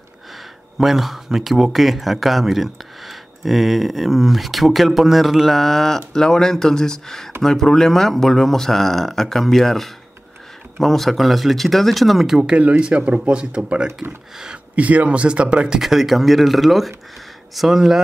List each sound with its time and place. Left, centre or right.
0.7 s speech: centre
12.4 s speech: right
14.8 s speech: right
15.8 s speech: centre